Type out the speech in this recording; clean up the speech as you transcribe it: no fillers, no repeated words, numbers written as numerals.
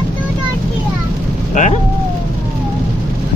हैं?